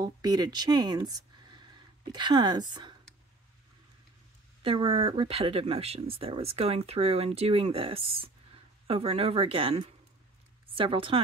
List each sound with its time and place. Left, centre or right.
0.0 s a woman's voice: centre
4.6 s speech: centre